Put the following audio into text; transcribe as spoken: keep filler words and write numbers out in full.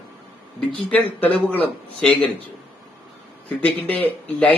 Digital തെളിവുകളും ശേഖരിച്ചു. സിദ്ദിഖിന്റെ.